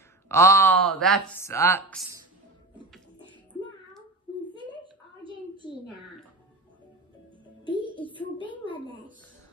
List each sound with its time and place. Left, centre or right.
0.3 s a woman's voice: centre
7.6 s music: centre
8.6 s a child's voice: centre